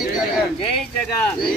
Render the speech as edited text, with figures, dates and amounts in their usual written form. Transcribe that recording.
Jai Jagan.